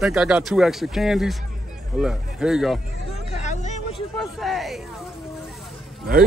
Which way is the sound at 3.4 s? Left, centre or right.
Left.